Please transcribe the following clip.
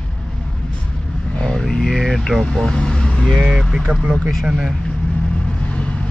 और ये drop of, ये पिकअप लोकेशन है।